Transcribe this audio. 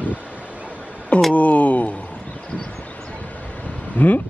おお。ん？